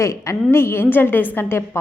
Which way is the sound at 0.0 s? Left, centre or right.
Left.